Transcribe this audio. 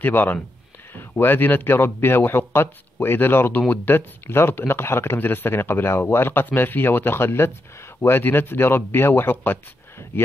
اختبارا. وأذنت لربها وحقت، وإذا الأرض مدت، الأرض نقل حركة المد الساكنة قبلها، وألقت ما فيها وتخلت، وأذنت لربها وحقت.